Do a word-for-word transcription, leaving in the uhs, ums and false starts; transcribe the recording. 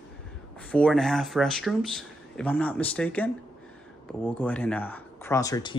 Four and a half restrooms, if I'm not mistaken. But we'll go ahead and uh, cross our T's.